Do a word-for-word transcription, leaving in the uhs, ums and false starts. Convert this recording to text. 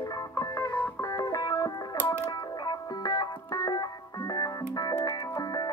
(no speech)